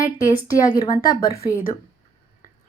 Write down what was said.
ಟೇಸ್ಟಿಯಾಗಿರುವಂಥ ಬರ್ಫಿ ಇದು.